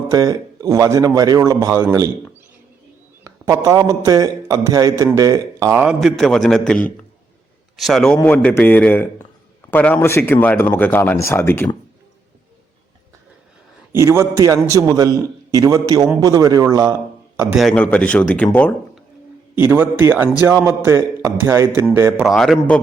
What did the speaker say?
വചനം വരെയുള്ള ഭാഗങ്ങളിൽ 10-ാമത്തെ അധ്യായത്തിന്റെ ആദ്യത്തെ വചനത്തിൽ ശലോമോന്റെ പേര് പരാമർശിക്കുന്നതായിട്ട് നമുക്ക് കാണാൻ സാധിക്കും. 25 മുതൽ 29 വരെയുള്ള അധ്യായങ്ങൾ പരിശോധിക്കുമ്പോൾ 25-ാമത്തെ അധ്യായത്തിന്റെ പ്രാരംഭ